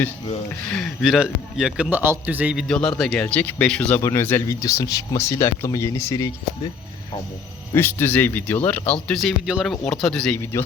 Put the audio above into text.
Biraz yakında alt düzey videolar da gelecek. 500 abone özel videosunun çıkmasıyla aklıma yeni seri geldi. Amo. Üst düzey videolar, alt düzey videolar ve orta düzey videolar.